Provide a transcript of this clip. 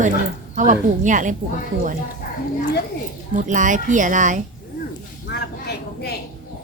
พิ่นอยู่เขาว่าปลูกยากเลยปลูกบักถั่วนี่ หมดหลายเพี้ยหลาย มาแล้วก็แก่ก็แก่